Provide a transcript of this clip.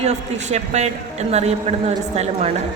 Of the shepherd എന്നറിയപ്പെടുന്ന ഒരു സ്ഥലമാണ്.